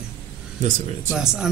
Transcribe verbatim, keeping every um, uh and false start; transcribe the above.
বুঝতে পেরেছি। বাস।